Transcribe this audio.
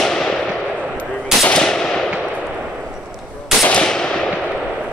I don't agree with.